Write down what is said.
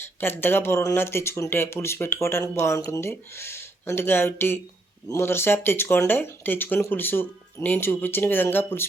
పెద్దగా బుర్ర ఉన్నది తెచ్చుకుంటే పులుసు పెట్టుకోవడానికి బాగుంటుంది. అందుకాబట్టి ముదర చేప తెచ్చుకోండి. తెచ్చుకుని పులుసు నేను చూపించిన విధంగా పులుసు.